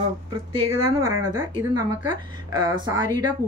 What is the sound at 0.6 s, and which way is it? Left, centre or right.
Speech, right.